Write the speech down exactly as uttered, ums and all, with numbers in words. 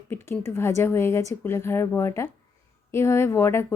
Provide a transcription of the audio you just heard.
পিঠ কিন্তু ভাজা হয়ে গেছে কুলেখাড়ার বড়াটা। এভাবে বড়াটা।